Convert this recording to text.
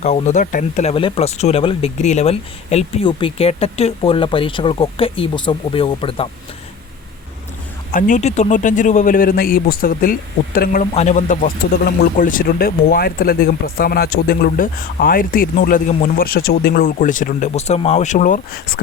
ആവുന്നത് 10th level, +2 level, degree level, LP, UP, KTET പോലുള്ള പരീക്ഷകൾക്കൊക്കെ ഈ പുസ്തകം ഉപയോഗപ്പെടുത്താം. 595 രൂപ വില വരുന്ന ഈ പുസ്തകത്തിൽ ഉത്തരങ്ങളും അനുബന്ധ വസ്തുതകളും ഉൾക്കൊള്ളിച്ചിട്ടുണ്ട്. 3000-ത്തിലധികം പ്രസ്താവനാ ചോദ്യങ്ങളുണ്ട്. 1200-ലധികം മുൻവർഷ ചോദ്യങ്ങൾ ഉൾക്കൊള്ളിച്ചിട്ടുണ്ട്. പുസ്തകം ആവശ്യമുള്ളവർ.